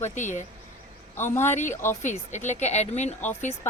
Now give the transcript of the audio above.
વતીએ અમારી ઓફિસ એટલે કે એડમિન ઓફિસ.